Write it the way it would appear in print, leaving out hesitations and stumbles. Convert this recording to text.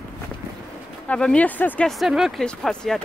Aber mir ist das gestern wirklich passiert.